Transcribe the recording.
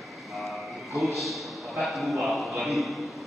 It goes wakati huu wa utalii.